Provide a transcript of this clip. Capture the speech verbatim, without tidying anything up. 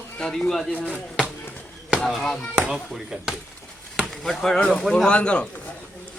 તર્યું આજે છે ને. હા, પૂરી કરી દે. ફટફટ હેડો, ફોડવાન કરો.